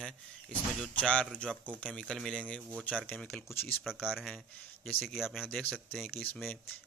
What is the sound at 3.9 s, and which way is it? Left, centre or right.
Speech, centre.